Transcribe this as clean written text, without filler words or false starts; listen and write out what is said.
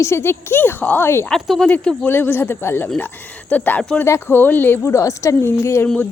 সে যে কী হয় আর তোমাদেরকে বলে বোঝাতে পারলাম না। তো তারপর দেখো লেবু রসটা নিঙ্গে এর মধ্যে।